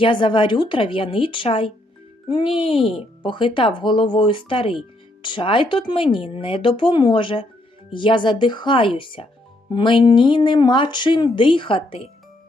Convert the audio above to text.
Я заварю трав'яний чай. Ні, похитав головою старий, чай тут мені не допоможе. Я задихаюся, мені нема чим дихати.